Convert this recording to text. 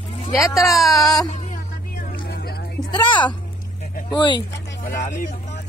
Jetra! Jetra! Uy! Malalim.